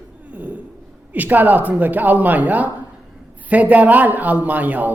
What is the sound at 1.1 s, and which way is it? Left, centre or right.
A man's voice, right.